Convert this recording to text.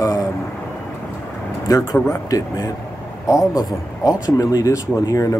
They're corrupted, man. All of them. Ultimately, this one here in